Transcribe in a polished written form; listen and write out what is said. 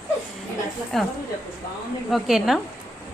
ఓకేనా?